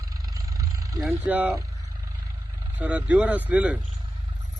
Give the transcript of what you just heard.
यांच्या सरहद्दीवर असलेलं.